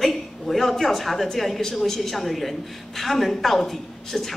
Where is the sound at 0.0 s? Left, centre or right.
Centre.